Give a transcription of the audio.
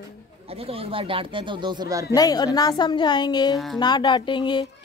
अरे देखो एक बार डांटते हैं तो दूसरी बार नहीं, और ना समझाएंगे, ना डांटेंगे।